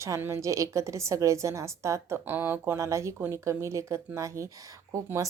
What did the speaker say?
छान म्हणजे एकत्रित सगळेजण असतात, कोणालाही कोणी कमी लेखत नाही. खूप मस्त.